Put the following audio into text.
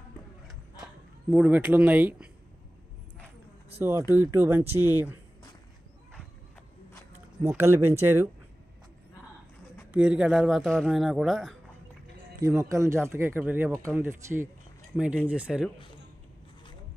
3 మెట్లు ఉన్నాయి. సో అటు ఇటు మంచి మొక్కల్ని పెంచారు. పేరుకి ఎడారి వాతావరణం అయినా కూడా ఈ మొక్కలను జాగ్రత్తగా ఇక్కడ పెరిగే మొక్కలను తెచ్చి మెయింటైన్ చేశారు.